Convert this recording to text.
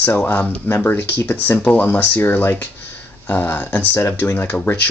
So remember to keep it simple unless you're like, instead of doing like a ritual.